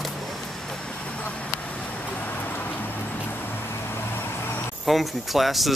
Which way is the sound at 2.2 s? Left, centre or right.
Left.